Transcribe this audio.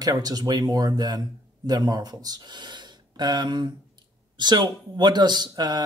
Characters way more than Marvel's. So what does